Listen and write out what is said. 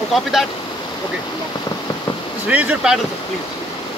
Copy that? Okay. Just raise your paddle, sir, please.